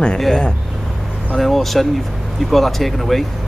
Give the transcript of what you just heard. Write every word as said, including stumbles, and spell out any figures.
It? Yeah. Yeah. And then all of a sudden you've you've got that taken away.